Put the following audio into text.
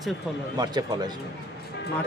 ফল হবে। মার্চে ফল আসবে। মার্চ।